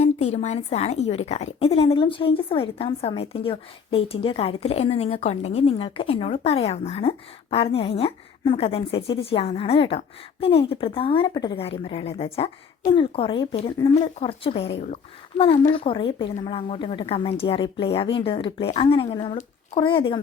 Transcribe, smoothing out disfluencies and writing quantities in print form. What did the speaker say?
ഞാൻ തീരുമാനിച്ചതാണ് ഈ ഒരു കാര്യം. ഇതിലെന്തെങ്കിലും ചേഞ്ചസ് വരുത്തണം സമയത്തിന്റെയോ ഡേറ്റിന്റെയോ കാര്യത്തിൽ എന്ന് നിങ്ങൾക്കുണ്ടെങ്കിൽ നിങ്ങൾക്ക് എന്നോട് പറയാവുന്നതാണ്. പറഞ്ഞു കഴിഞ്ഞാൽ നമുക്കതനുസരിച്ചിട്ട് ചെയ്യാവുന്നതാണ് കേട്ടോ. പിന്നെ എനിക്ക് പ്രധാനപ്പെട്ടൊരു കാര്യം പറയാനുള്ളത് എന്താ വെച്ചാൽ, നിങ്ങൾ കുറേ പേര്, നമ്മൾ കുറച്ച് പേരേ ഉള്ളൂ. അപ്പോൾ നമ്മൾ കുറേ പേര് നമ്മൾ അങ്ങോട്ടും ഇങ്ങോട്ടും കമൻറ്റ് ചെയ്യുക, റിപ്ലൈ ചെയ്യുക, വീണ്ടും റിപ്ലൈ, അങ്ങനെ അങ്ങനെ നമ്മൾ കുറേയധികം.